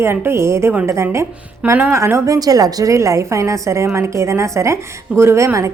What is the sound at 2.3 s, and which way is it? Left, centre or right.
A woman's voice, right.